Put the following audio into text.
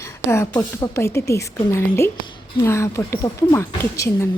పొట్టుపప్పు అయితే తీసుకున్నానండి. పొట్టుపప్పు మా అక్క ఇచ్చిందనమాట.